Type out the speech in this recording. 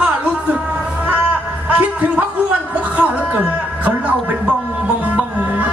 ข้ารู้สึก คิดถึงพระคู่มั่นของข้าเหลือเกิน เขาเล่าเป็นบ้องบ้องบ้อง